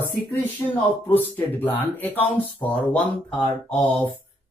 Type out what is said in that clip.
Secretion of prostate gland accounts for 1/3 of